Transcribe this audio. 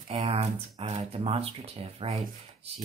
and demonstrative, right?